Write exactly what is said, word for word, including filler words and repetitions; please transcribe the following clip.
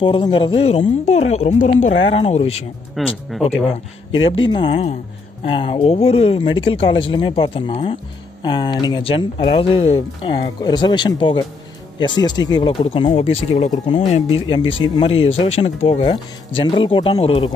போகிறதுங்கிறது ரொம்ப ரொம்ப ரொம்ப ரேரான ஒரு விஷயம். ம் ம். ஓகேவா? இது எப்படின்னா, ஒவ்வொரு மெடிக்கல் காலேஜ்லையுமே பார்த்தோன்னா நீங்கள் ஜென் அதாவது ரிசர்வேஷன் போக எஸ்சி எஸ்டிக்கு இவ்வளோ கொடுக்கணும், ஓபிசிக்கு இவ்வளோ கொடுக்கணும், எம்பி எம்பிசி இந்த மாதிரி ரிசர்வேஷனுக்கு போக ஜென்ரல் கோட்டான்னு ஒரு இருக்கும்.